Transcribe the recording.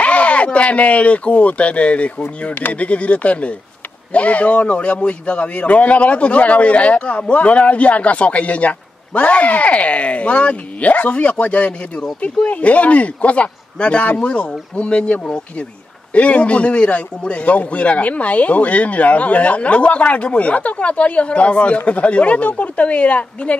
Tene ĩrĩkũ, tene ĩrĩkũ, niĩ ndĩgĩthire tene. Nĩ ndona ũrĩa mwĩhithaga wĩra. Ndona barĩa tũthiaga wĩra, ndona thiaga ngacoka ihenya. Marangi. Marangi. Sofia kwanja we nĩ hĩndĩ ũrokire. Ĩni, kwanza. Na ndamwĩra ũũ mũmenye mũrokire wĩra. Ĩni. Gũkũ nĩ wĩra ũmũrehe. Tũgũkwĩraga. Nĩ ma, ĩni. Ĩni, nĩguo akora ngĩmwĩra. No tũkorwo twaria ũhoro ũcio. Ũrĩa Twaria ũhoro. tũkũruta wĩra nginya.